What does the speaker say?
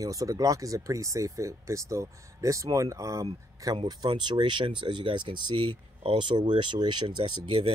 So the Glock is a pretty safe pistol. This one come with front serrations, as you guys can see. Also rear serrations, that's a given.